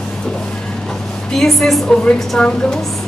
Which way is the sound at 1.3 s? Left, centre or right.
Centre.